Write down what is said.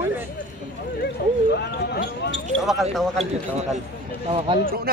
Tawakal, tawakal yun, tawakal. Tawakal.